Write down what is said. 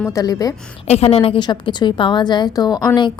মোতালিবে। এখানে নাকি সব কিছুই পাওয়া যায়। তো অনেক।